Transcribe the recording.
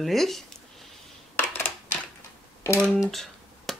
Und